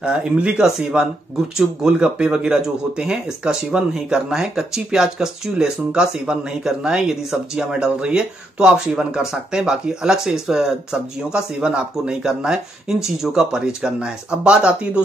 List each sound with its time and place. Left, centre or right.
0.0 s speech: centre